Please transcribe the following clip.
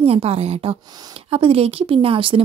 ഞാൻ പറയാം കേട്ടോ. അപ്പോൾ ഇതിലേക്ക് പിന്നെ ആവശ്യത്തിന്